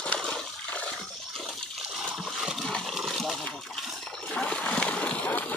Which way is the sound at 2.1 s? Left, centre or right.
Centre.